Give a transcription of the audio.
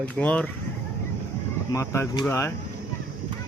ঘর মাথা ঘুরায়।